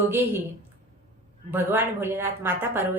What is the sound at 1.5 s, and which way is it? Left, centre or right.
A woman's voice, centre.